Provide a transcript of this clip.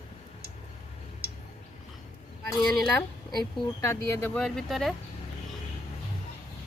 বানিয়ে নিলাম। এই পুরটা দিয়ে দেবো এর ভিতরে।